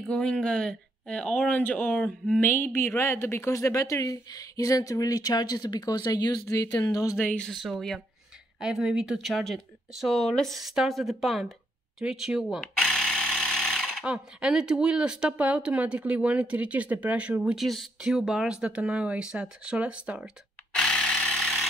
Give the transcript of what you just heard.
Going orange or maybe red because the battery isn't really charged because I used it in those days, so yeah, I have maybe to charge it. So let's start the pump. 3, 2, 1. Oh, and it will stop automatically when it reaches the pressure, which is 2 bars that now I set. So let's start.